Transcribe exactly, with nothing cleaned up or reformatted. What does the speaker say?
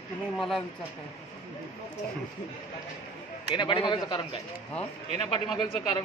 तुम्ही मला विचारताय. येण्या पाठीमागाचं कारण काय? हां. येण्या पाठीमागाचं कारण?